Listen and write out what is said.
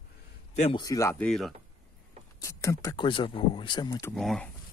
Temos siladeira. Que tanta coisa boa, isso é muito bom.